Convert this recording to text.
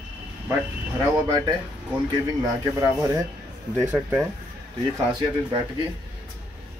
But भरा हुआ bat है, कॉनकेविंग ना के बराबर है, देख सकते हैं। तो ये खासियत इस बैट की।